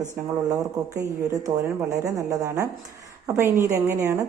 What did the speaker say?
പ്രശ്നങ്ങളുള്ളവർക്കൊക്കെ ഈ ഒരു തോരൻ വളരെ നല്ലതാണ്. അപ്പോൾ ഇനി ഇതെങ്ങനെയാണ്